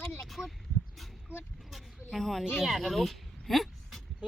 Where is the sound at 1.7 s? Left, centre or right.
Centre.